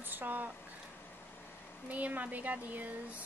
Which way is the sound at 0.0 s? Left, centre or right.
Right.